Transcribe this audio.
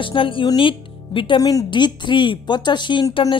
Unit, vitamin D3 85।